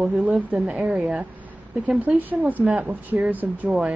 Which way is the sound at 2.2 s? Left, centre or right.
Right.